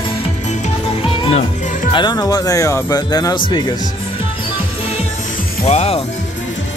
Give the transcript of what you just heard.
No. I don't know what they are, but they're not speakers. Wow.